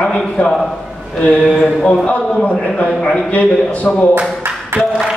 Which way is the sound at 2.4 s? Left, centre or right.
Left.